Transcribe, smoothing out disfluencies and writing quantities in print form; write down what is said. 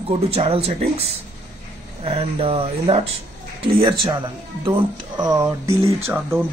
Go to channel settings and in that clear channel. Don't delete or don't.